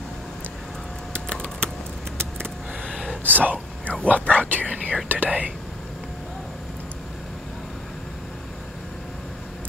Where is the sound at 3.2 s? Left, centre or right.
Right.